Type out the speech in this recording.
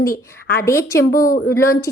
అదే చెంబులోంచి.